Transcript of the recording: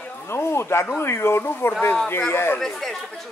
Nu, dar nu, eu nu vorbesc de ele.